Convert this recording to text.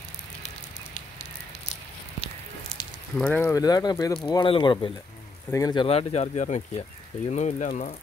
മഴ അങ്ങ് വലുതായിട്ടങ്ങ് പെയ്ത് പോവാണേലും കുഴപ്പമില്ല. അതിങ്ങനെ ചെറുതായിട്ട് ചാർജ് ചേർന്ന് നിൽക്കുക, പെയ്യുന്നുമില്ല എന്നാൽ.